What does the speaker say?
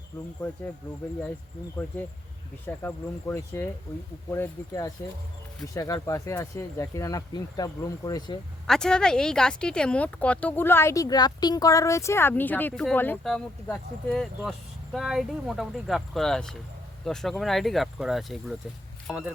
Bloom করেছে, blueberry আইস Bloom করেছে, Bishakha Bloom করেছে, ওই উপরের দিকে আছে, বিশাখার পাশে আছে জ্যাকিরানা পিঙ্কটা ব্লুম করেছে। আচ্ছা দাদা, এই গাছটিতে মোট কতগুলো আইডি গ্রাফটিং করা রয়েছে আপনি যদি একটু বলেন? মোটামুটি গাছটিতে 10টা আইডি মোটামুটি গ্রাফট করা আছে, 10 রকমের আইডি গ্রাফট করা আছে এগুলোতে। আমাদের।